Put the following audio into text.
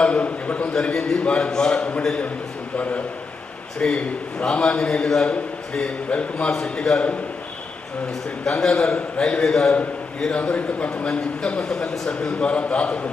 ఇవ్వటం జరిగింది. వారి ద్వారా గుమ్మడెల్లి వెంకటేశ్వర ద్వారా శ్రీ రామాంజనేయులు గారు, శ్రీ రవికుమార్ శెట్టి గారు, శ్రీ గంగాధర్ రైల్వే గారు, వీరందరూ ఇంకా కొంతమంది సభ్యుల ద్వారా దాతలు.